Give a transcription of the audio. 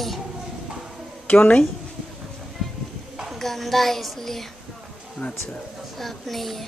क्यों नहीं? गंदा है इसलिए। अच्छा, साफ नहीं है।